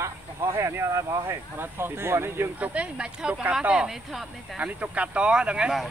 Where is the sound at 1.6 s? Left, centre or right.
Right.